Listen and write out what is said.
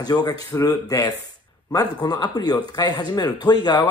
箇条書きするです。まずこのアプリを使い始めるトリガーは